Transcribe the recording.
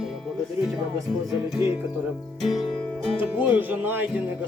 Я благодарю Тебя, Господь, за людей, которые Тобой уже найдены, Господь.